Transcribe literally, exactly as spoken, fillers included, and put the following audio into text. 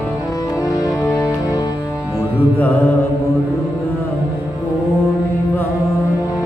முருகா முருகா ஓடிவா.